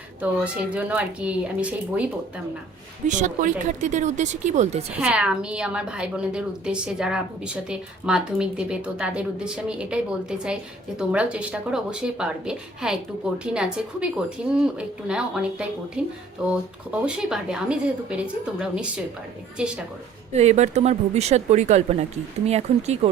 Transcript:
তো সেই জন্য আর কি আমি সেই বই পড়তাম না। ভবিষ্যৎ পরীক্ষার্থীদের উদ্দেশ্যে কি বলতে চাই? হ্যাঁ, আমি আমার ভাই বোনেদের উদ্দেশ্যে, যারা ভবিষ্যতে মাধ্যমিক দেবে, তো তাদের উদ্দেশ্যে আমি এটাই বলতে চাই যে তোমরাও চেষ্টা করো, অবশ্যই পারবে। হ্যাঁ, একটু কঠিন আছে, খুবই কঠিন, একটু না অনেকটাই কঠিন, তো অবশ্যই পারবে। আমি যেহেতু পেরেছি, তোমরাও নিশ্চয়ই পারবে, চেষ্টা করো। তো এবার তোমার ভবিষ্যৎ পরিকল্পনা কি? তুমি এখন কি?